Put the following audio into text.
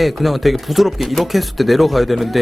그냥 되게 부드럽게 이렇게 했을 때 내려가야 되는데.